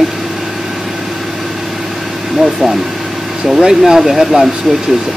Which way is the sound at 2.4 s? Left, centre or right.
Centre.